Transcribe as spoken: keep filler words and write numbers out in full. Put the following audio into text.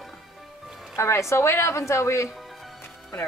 Alright, so wait up until we... Whatever.